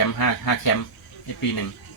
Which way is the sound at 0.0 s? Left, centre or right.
Left.